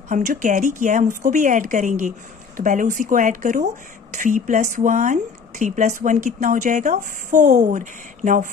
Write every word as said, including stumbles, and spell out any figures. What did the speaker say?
हम जो कैरी किया है हम उसको भी ऐड करेंगे। तो पहले उसी को ऐड करो, three plus one, three plus one कितना हो जाएगा? फोर। Now.